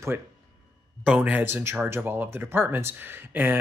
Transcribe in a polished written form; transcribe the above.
Put boneheads in charge of all of the departments.